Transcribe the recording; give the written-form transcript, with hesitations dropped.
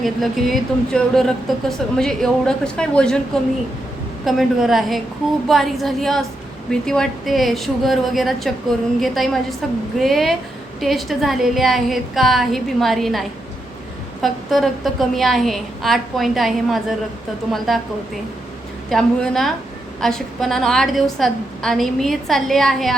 सांगितलं की तुमचं एवढं रक्त कसं, म्हणजे एवढं कसं काय वजन कमी, कमेंटवर आहे, खूप बारीक झाली आज, भीती वाटते, शुगर वगैरे चेक करून घेताई. माझे सगळे टेस्ट झालेले आहेत, काही बिमारी नाही, फक्त रक्त कमी आहे. 8 पॉईंट आहे माझं रक्त, तुम्हाला दाखवते. त्यामुळे ना अशक्तपणानं 8 दिवसात आणि मी चालले आहे.